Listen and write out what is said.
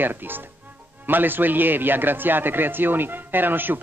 Artista. Ma le sue lievi, aggraziate creazioni erano sciupate.